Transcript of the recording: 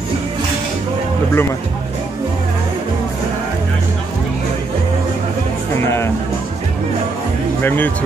De bloemen. En ik ben benieuwd.